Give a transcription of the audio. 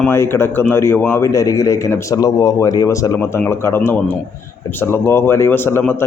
കിടക്കുന്ന ഒരു യുവാവിന്റെ അരികിലേക്ക് നബി സല്ലല്ലാഹു അലൈഹി വസല്ലമ തങ്ങൾ കടന്നു വന്നു. നബി സല്ലല്ലാഹു അലൈഹി വസല്ലമ.